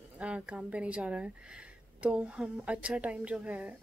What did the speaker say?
काम पे नहीं जा रहा है, तो हम अच्छा टाइम जो है।